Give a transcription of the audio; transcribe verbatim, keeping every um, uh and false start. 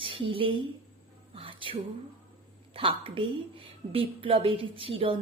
ছিলে, আছো, থাকবে বিপ্লবের চিরন্তন।